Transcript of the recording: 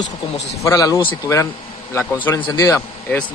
Como si se fuera la luz y tuvieran la consola encendida. Es